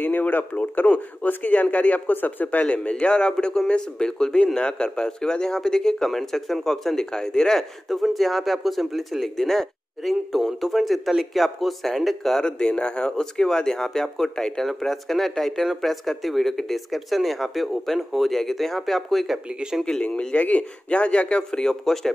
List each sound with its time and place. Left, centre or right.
0.0 s speech: left
2.6 s a man's voice: left; by 12.4 s centre
12.4 s speech: centre
20.0 s a man's voice: centre
21.5 s speech: centre